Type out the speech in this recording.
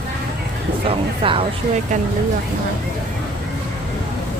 สองสาวช่วยกันเลือกนะคะ